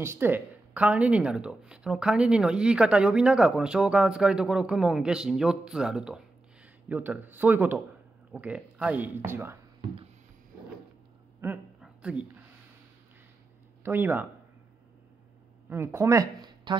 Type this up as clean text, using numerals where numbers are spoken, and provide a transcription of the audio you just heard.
して管理人になると。その管理人の言い方、呼び名がこの召喚預かりどころ、公文、下司4つあると。4つある。そういうこと。OK。はい、1番。うん、次。と2番。うん、米。多